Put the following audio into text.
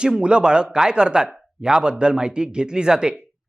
मुलं बाळं काय करतात याबद्दल माहिती घेतली जाते.